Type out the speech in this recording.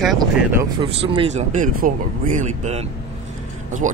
Careful here though, for some reason I've been here before and got really burnt. I was watching.